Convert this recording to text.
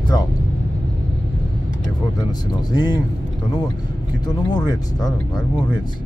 Central. Eu vou dando sinalzinho. Aqui tô no Morretes, tá? No bairro Morretes.